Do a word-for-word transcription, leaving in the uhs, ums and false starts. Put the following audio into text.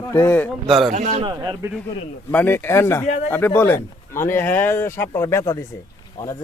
আপনি দাঁড়ান, মানে এন না, আপনি বলেন। মানে হ্যাঁ, সাপটা ব্যথা দিছে। অনেক।